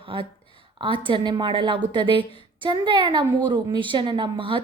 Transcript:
ಆಚರಣೆ ಮಾಡಲಾಗುತ್ತದೆ. ಚಂದ್ರಯಾನ 3 ಮಿಷನ್ನ ಮಹತ್ವ.